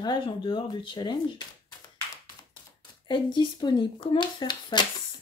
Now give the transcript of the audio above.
En dehors du challenge. Être disponible, comment faire face?